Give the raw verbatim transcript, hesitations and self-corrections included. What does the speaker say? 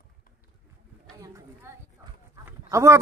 Abu.